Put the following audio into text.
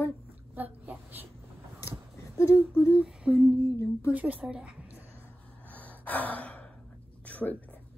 Oh, yeah, sure. Truth or dare? Truth.